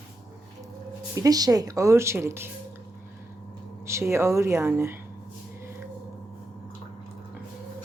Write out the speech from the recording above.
Bir de şey ağır çelik. Şeyi ağır yani.